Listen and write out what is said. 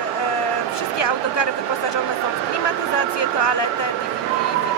Wszystkie autokary wyposażone są w klimatyzację, toaletę, DVD,